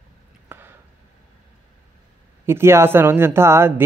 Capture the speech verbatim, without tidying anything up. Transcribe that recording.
ಇತಿಹಾಸ ಹೊಂದಿದಂತಹ.